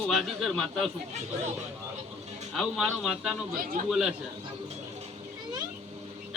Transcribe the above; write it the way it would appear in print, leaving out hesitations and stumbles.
વાદીગર માતા છું. આવું મારો માતાનો ભરપૂર બોલે છે.